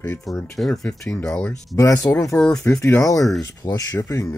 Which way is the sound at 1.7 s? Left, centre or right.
Left.